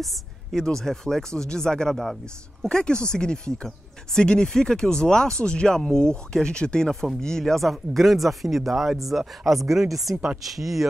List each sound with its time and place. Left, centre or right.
0.0 s a woman's voice: centre
0.7 s speech: centre
6.9 s speech: centre